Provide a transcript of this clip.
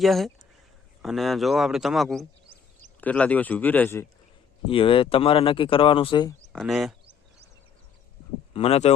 ગયા છે. અને જો આપણી તમાકુ કેટલા દિવસ ઊભી રહેશે એ હવે તમારે નક્કી કરવાનું છે. અને મને તો.